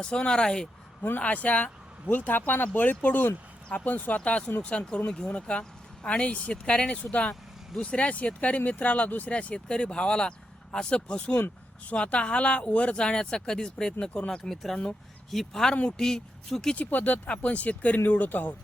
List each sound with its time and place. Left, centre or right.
0.0 s speech: centre
1.2 s speech: left
4.2 s speech: left
11.3 s speech: left
11.9 s speech: left
14.5 s speech: centre
15.7 s speech: left
16.0 s speech: centre
16.7 s speech: left